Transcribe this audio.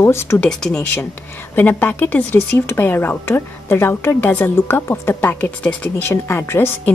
Source to destination. When a packet is received by a router, the router does a lookup of the packet's destination address in